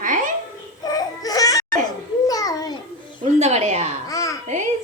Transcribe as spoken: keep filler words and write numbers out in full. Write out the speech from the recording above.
உளுந்த வடையா? ஏய்.